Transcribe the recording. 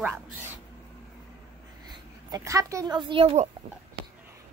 Rouse, the captain of the Aurora.